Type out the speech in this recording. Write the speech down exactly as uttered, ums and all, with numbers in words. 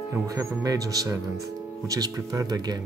And we have a major seventh, which is prepared again.